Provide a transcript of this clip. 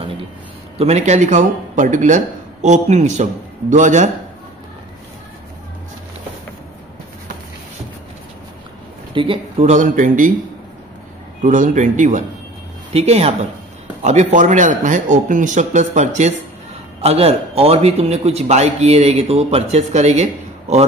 की। तो मैंने क्या लिखा हूं, particular opening stock 2000, ठीक है, 2020 2021, ठीक है। यहाँ पर अब ये फॉर्मूला याद रखना है, opening stock plus purchase. अगर और भी तुमने कुछ बाय किए रहेंगे तो वो परचेस करेंगे और।